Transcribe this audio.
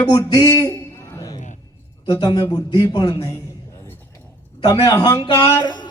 બુદ્ધિ તો તમે બુદ્ધિ પણ નહીં. તમે અહંકાર.